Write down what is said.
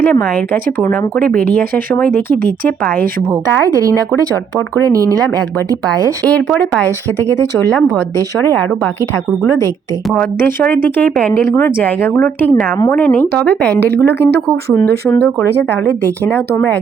মায়ের কাছে প্রণাম করে বেরিয়ে আসার সময় দেখি দিচ্ছে পায়েস ভোগ, তাই দেরি না করে চটপট করে নিয়ে নিলাম এক বাটি পায়েস। এরপরে পায়েস খেতে খেতে চললাম ভদ্রেশ্বরের আরো বাকি ঠাকুরগুলো দেখতে। ভদ্রেশ্বরের দিকে এই প্যান্ডেলগুলোর জায়গাগুলোর ঠিক নাম মনে নেই, তবে প্যান্ডেলগুলো কিন্তু খুব সুন্দর সুন্দর করেছে। তাহলে দেখে নাও তোমরা।